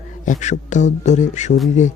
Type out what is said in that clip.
এক সপ্তাহ ধরে শরীরে।